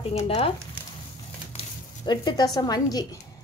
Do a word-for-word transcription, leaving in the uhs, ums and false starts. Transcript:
பார்த்தீங்கன்னா எட்டு தசம் அஞ்சு.